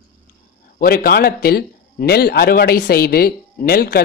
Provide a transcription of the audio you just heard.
ஒரு காலத்தில் நெல் அறுவடை செய்து நெல்.